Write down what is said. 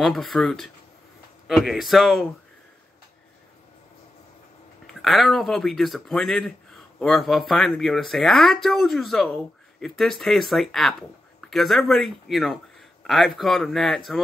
Wumpa Fruit. Okay, so I don't know if I'll be disappointed or if I'll finally be able to say, I told you so, if this tastes like apple. Because everybody, you know, I've called them that. Some